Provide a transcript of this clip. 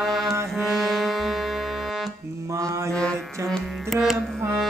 आहे my Chandrabhaga.